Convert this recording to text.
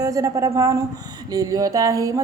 Yojana పరభాను లీల్యోతా.